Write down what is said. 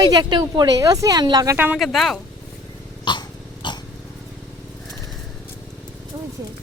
ওই যে একটা উপরে। ও সিয়ান, লাগাটা আমাকে দাও। ওই যে।